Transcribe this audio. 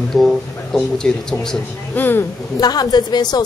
多动物界的众生。那他们在这边受。